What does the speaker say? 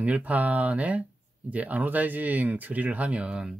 정렬판에 이제 아노다이징 처리를 하면